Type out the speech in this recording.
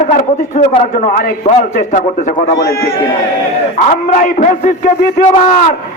সরকার প্রতিষ্ঠিত করার জন্য আরেক দল চেষ্টা করতেছে, কথা বলেন ঠিক কিনা? আমরা এই ফ্যাসিস্টকে দ্বিতীয়বার।